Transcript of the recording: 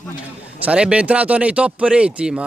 Sarebbe entrato nei top reti, ma